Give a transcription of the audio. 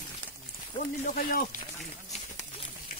Phone ni lo kayo.